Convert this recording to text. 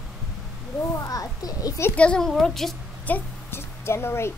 You know what? If it doesn't work, just generate.